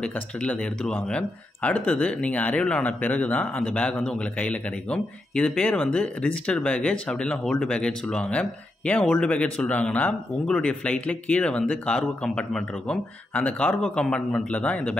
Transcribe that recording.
கஸ்டடியில் அதை எடுத்துருவாங்க. அடுத்தது நீங்கள் அரைவல் ஆன பிறகு தான் அந்த பேக் வந்து உங்களுக்கு கையில் கிடைக்கும். இது பேர் வந்து ரிஜிஸ்டர் பேக்கேஜ் அப்படின்னா ஹோல்டு பேக்கேஜ் சொல்லுவாங்க. ஏன் ஹோல்டு பேக்கேஜ் சொல்கிறாங்கன்னா, உங்களுடைய ஃப்ளைட்டில் கீழே வந்து கார்கோ கம்பார்ட்மெண்ட் இருக்கும். அந்த கார்கோ கம்பார்ட்மெண்ட்டில் தான் இந்த